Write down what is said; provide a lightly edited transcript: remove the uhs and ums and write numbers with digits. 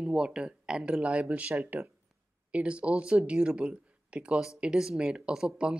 Water and reliable shelter. It is also durable because it is made of a